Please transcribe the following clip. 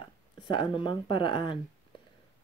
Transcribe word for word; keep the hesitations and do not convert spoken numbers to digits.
Sa anumang paraan.